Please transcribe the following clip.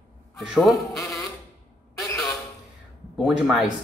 Fechou? Uhum. Fechou. Bom demais.